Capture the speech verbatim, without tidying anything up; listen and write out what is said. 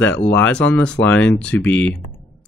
that lies on this line to be